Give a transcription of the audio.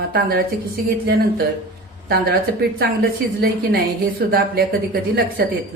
तांदळाची खिशी घेतल्यानंतर तांदळाचं पीठ चांगलं शिजलंय की नाही हे सुद्धा आपल्या कधी कधी लक्षात येत.